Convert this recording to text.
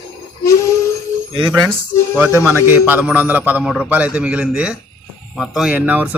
ఇది ఫ్రెండ్స్, పోతే మనకి 1313 రూపాయలు అయితే మిగిలింది. మొత్తం ఎన్ని అవర్స్?